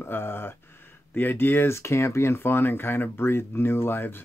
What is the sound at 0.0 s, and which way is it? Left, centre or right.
Speech, left.